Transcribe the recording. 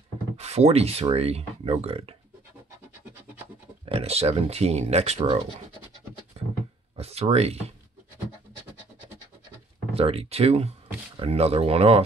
43, no good. And a 17. Next row. A 3. 32. Another one off.